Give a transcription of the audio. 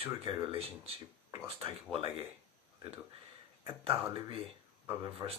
Isor ke relationship close thakibo lage. Etu ekta hoile bi Bible verse.